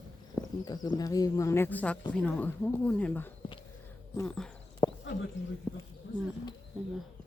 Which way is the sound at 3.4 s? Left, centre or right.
Centre.